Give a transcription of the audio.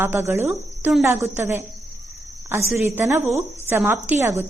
ಪಾಪಗಳು ತುಂಡಾಗುತ್ತವೆ. ಅಸುರಿತನವು ಸಮಾಪ್ತಿಯಾಗುತ್ತದೆ.